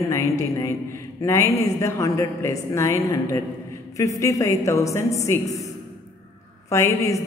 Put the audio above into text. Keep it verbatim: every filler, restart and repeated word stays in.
Ninety-nine. nine is the hundred place, nine hundred. fifty-five thousand six. five is